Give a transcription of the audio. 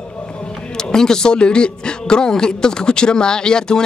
Inkastoo la yidhi garoonka dadka ku jira maaha ciyaarta.